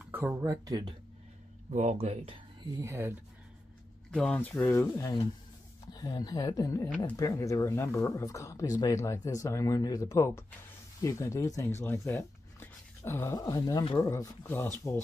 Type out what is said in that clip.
corrected Vulgate. He had gone through and apparently there were a number of copies made like this. I mean, we're near the Pope, you can do things like that. A number of Gospels.